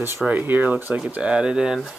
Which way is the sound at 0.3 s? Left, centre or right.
Right.